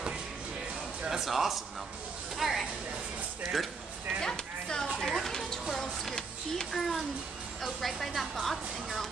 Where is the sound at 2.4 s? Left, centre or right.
Centre.